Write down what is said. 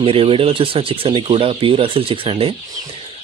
మీరు ఈ వీడియోలో చూసిన చిక్స్ అన్ని కూడా ప్యూర్ అసిల్ చిక్స్ అండి.